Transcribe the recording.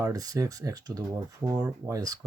36 x to the power 4 y square.